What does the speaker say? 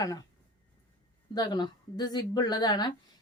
ഇതാക്കണോ, ഇത് സിബ് ഉള്ളതാണ്.